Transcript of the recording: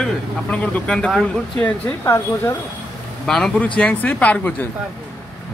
ଆପଣଙ୍କର ଦୋକାନଟା? ବାଣପୁର ଚିଆଙ୍ଗସାହି ପାର୍କ ବଜାର। ବାଣପୁର ଚିଆଙ୍ଗସାହି ପାର୍କ ବଜାର। ପାର୍କ।